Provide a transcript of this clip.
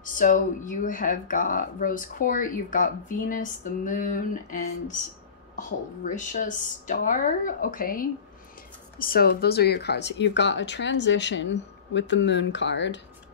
So you have got Rose Quartz, you've got Venus, the moon, and Alrisha star. Okay, so those are your cards. You've got a transition with the moon card.